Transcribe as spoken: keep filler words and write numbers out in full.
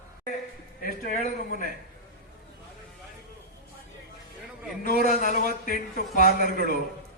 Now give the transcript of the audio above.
ಎಷ್ಟು ಹೇಳಿದ್ರು ಮೊನ್ನೆ? ಇನ್ನೂರ ನಲವತ್ತೆಂಟು ಪಾರ್ಲರ್ಗಳು.